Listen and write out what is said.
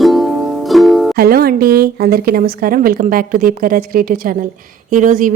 Hello అండి, అందరికీ నమస్కారం. Welcome back to Deepika Raj creative channel. ఈరోజు ఈ